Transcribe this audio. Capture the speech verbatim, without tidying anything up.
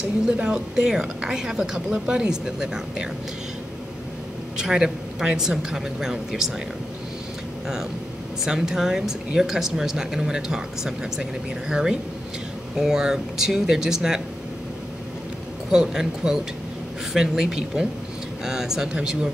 So you live out there. I have a couple of buddies that live out there. Try to find some common ground with your signer. Um, sometimes your customer is not gonna wanna talk. Sometimes they're gonna be in a hurry. Or two, they're just not quote unquote friendly people. Uh, sometimes you will